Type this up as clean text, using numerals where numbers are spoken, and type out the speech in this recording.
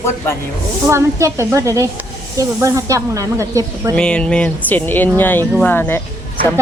เบิดบัดนี้ เพราะว่ามันเจ็บไปเบิดเลยเด้ เจ็บไปเบิด เฮาจับหม่องใดมันก็เจ็บไปเบิด แม่นๆ เส้นเอ็นใหญ่คือว่าแหละ สำ